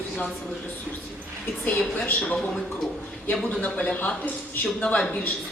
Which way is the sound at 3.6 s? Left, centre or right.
Left.